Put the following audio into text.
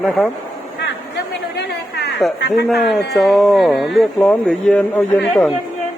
นะครับ ค่ะเลือกเมนูได้เลยค่ะ แตะที่หน้าจอเลือกร้อนหรือเย็นเอาเย็นก่อน เย็นเย็น